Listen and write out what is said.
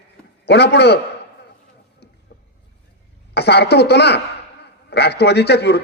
कोणापुढं? असा अर्थ होतो ना, राष्ट्रवादीच्याच विरुद्ध.